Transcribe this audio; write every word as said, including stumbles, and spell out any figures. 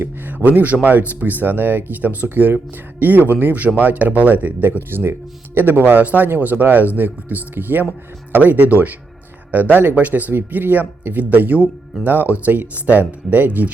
Вони вже мають списи, а не якісь там сокири, і вони вже мають арбалети, декотрі з них. Я добиваю останнього, забираю з них культистський гем, але йде дощ. Е, Далі, як бачите, свої пір'я віддаю на оцей стенд, де дівчина.